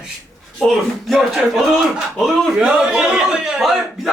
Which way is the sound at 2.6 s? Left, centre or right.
Centre.